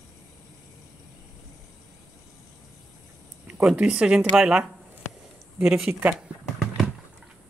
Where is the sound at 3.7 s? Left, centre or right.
Centre.